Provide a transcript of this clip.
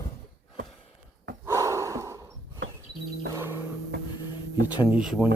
2025년.